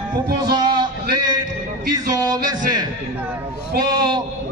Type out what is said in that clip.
Puo puo za le Vizo Lese, puo